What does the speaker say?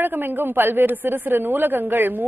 தமிழகமெங்கும் பல்வேறு சிறு சிறு நூலகங்கள்.